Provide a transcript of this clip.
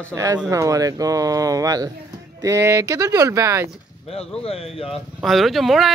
السلام علیکم۔ تے کدھر جل پیا اج؟ میں حضرو گیا یار۔ حضرو چوں مڑ آیا۔